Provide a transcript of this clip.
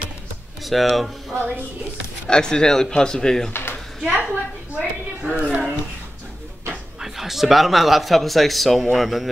So, accidentally paused the video. Jeff, where did you put the? Oh my gosh, the bottom of my laptop is like so warm. And